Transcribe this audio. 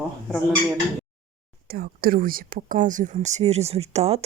Равномірно. Так, друзі, показую вам свій результат.